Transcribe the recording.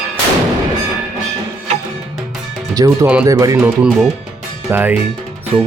যেহেতু আমাদের বাড়ির নতুন বউ, তাই।